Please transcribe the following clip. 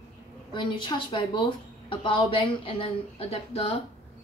When you charge by both a power bank and an adapter,